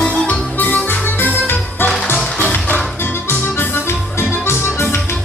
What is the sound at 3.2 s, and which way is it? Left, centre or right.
Music, left.